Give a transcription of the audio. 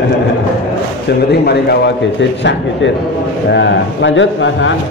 Yang penting mari KUA gesit, sah gesit. Nah, lanjut Mas An.